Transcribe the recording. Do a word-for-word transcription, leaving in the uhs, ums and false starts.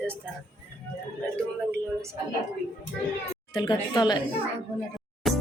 ದೇವಸ್ಥಾನ. ಕತ್ತಲೆ.